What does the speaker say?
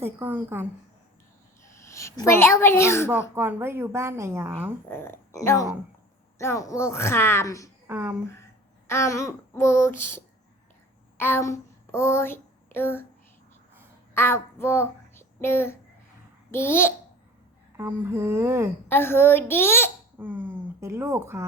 ส่กล้องก่อน ไปแล้ว ไปแล้ว บอกก่อนว่าอยู่บ้านอะหยัง หนองบัวคำ อำ อำโบ อำโบ เดอ อำโบ เดอ ดี อำเภอ อำเภอดี เป๋นลูกใผ